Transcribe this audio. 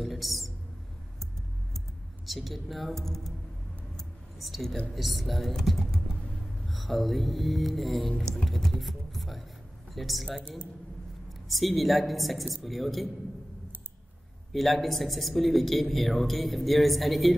Let's check it now. Instead of this slide, Khalil and 1 2 3 4 5. Let's log in. See, we logged in successfully. Okay, we logged in successfully. We came here. Okay, if there is any